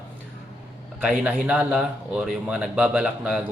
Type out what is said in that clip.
kahina-hinala or yung mga nagbabalak na.